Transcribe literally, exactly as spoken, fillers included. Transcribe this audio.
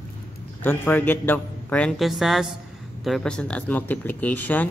Don't forget the parentheses to represent as multiplication.